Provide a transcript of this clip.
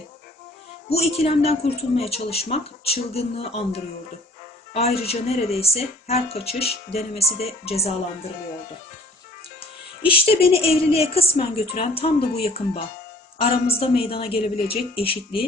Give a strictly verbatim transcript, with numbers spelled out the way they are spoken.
Bu ikilemden kurtulmaya çalışmak çılgınlığı andırıyordu. Ayrıca neredeyse her kaçış denemesi de cezalandırılıyordu. İşte beni evliliğe kısmen götüren tam da bu yakın bağ. Aramızda meydana gelebilecek eşitliği.